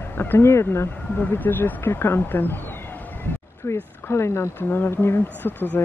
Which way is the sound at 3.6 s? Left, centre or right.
Left.